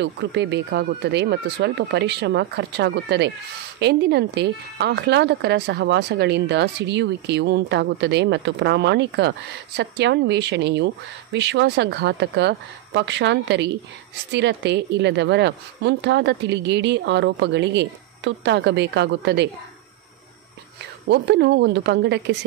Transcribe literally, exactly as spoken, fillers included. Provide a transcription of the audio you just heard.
ಕೃಪೆ ಬೇಕಾಗುತ್ತದೆ ಮತ್ತು ಸ್ವಲ್ಪ ಪರಿಶ್ರಮ ಖರ್ಚಾಗುತ್ತದೆ. ಎಂದಿನಂತೆ ಆಹ್ಲಾದಕರ ಸಹವಾಸಗಳಿಂದ ಸಿಡಿಯುವಿಕೆಯು ಉಂಟಾಗುತ್ತದೆ ಮತ್ತು ಪ್ರಾಮಾಣಿಕ ಸತ್ಯಾನ್ವೇಷಣೆಯು ವಿಶ್ವಾಸಘಾತಕ, ಪಕ್ಷಾಂತರಿ, ಸ್ಥಿರತೆ ಇಲ್ಲದವರ ಮುಂತಾದ ತಿಳಿಗೇಡಿ ಆರೋಪಗಳಿಗೆ ತುತ್ತಾಗಬೇಕಾಗುತ್ತದೆ. ಒಬ್ಬನು ಒಂದು ಪಂಗಡಕ್ಕೆ.